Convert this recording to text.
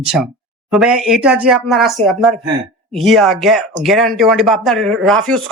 আচ্ছা, তবে এটা যে আপনার আছে, আপনার ইয়া গ্যারান্টি ওয়ারেন্টি বা আপনার রাফ ইউজ।